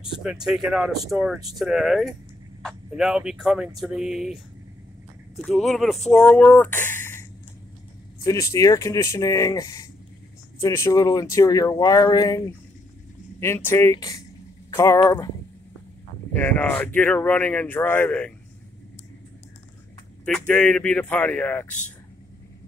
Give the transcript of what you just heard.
Which has been taken out of storage today, and now will be coming to me to do a little bit of floor work, finish the air conditioning, finish a little interior wiring, intake, carb, and get her running and driving. Big day to be the Pontiacs.